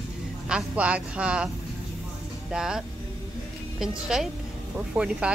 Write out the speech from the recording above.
Half black, half that pinstripe for 45.